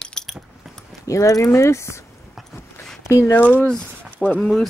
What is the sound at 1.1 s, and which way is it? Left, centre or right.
Speech, left.